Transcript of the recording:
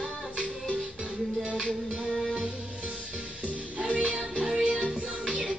Under the lights. Hurry up, hurry up, come get it.